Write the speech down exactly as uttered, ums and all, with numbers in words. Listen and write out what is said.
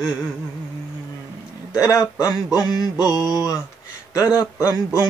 Da-da-bum bum bo, da-da-bum bum.